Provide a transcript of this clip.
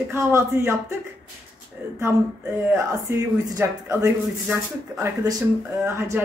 Kahvaltıyı yaptık. Tam Asya'yı uyutacaktık, Adayı uyutacaktık. Arkadaşım Hacer.